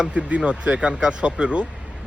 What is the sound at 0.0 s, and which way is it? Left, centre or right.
Speech, right.